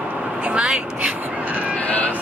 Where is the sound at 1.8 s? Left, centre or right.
Left.